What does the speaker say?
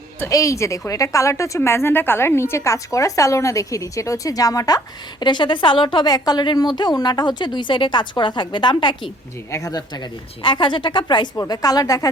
তো এই যে দেখুন, এটা কালারটা হচ্ছে ম্যাজেন্ডা কালার, নিচে কাজ করা। সালোনা দেখিয়ে দিচ্ছি। এটা হচ্ছে জামাটা, এটার সাথে সালোয়ারটা হবে এক কালারের মধ্যে, ওড়নাটা হচ্ছে দুই সাইডে কাজ করা থাকবে। দামটা কি? জি, 1000 টাকা দিচ্ছি। 1000 টাকা প্রাইস পড়বে। কালার দেখা।